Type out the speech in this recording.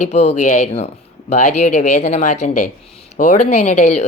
ഓടിപ്പോവുകയായിരുന്നു. ഭാര്യയുടെ വേദന മാറ്റണ്ടേ? ഓടുന്നതിനിടയിൽ.